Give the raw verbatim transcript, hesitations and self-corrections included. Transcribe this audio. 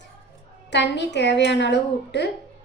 தண்ணி தேவையான அளவு விட்டு.